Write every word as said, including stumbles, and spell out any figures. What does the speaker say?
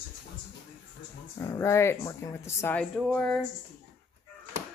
All right, I'm working with the side door.